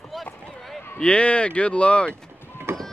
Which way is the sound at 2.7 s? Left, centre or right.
Right.